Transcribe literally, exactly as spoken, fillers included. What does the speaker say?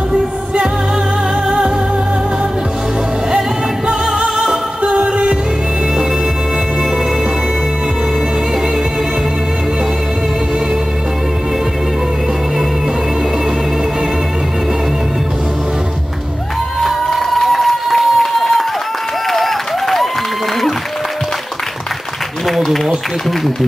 Имам удоволствието.